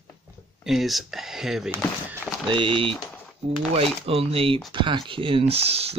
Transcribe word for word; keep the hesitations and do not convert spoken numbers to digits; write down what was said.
Is heavy. The weight on the packing